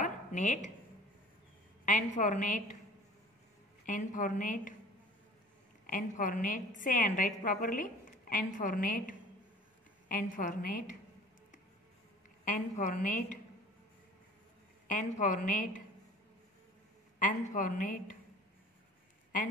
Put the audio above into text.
Net, N for net, N for net, N for net. Say and write properly. N for net, N for net, N for net, N for net, N for net. N.